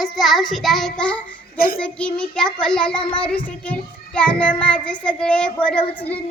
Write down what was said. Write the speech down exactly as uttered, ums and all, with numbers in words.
असं औषध आहे का, जसं की मी त्या कोल्ह्याला मारू शकेल? त्यानं माझे सगळे बोरं उचलून.